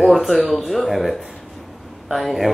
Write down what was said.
Orta yolcu. Evet. Yani.